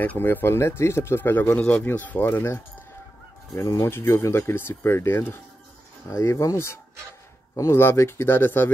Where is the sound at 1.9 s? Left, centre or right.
Left.